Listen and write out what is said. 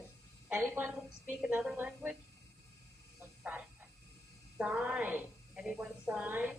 Anyone speak another language? Sign. Anyone sign?